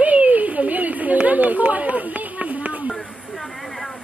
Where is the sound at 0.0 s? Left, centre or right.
Right.